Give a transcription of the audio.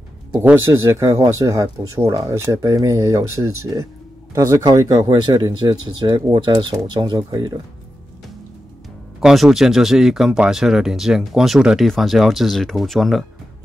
不过细节刻画是还不错啦，而且背面也有细节，它是靠一个灰色零件直接握在手中就可以了。光束剑就是一根白色的零件，光束的地方就要自己涂装了。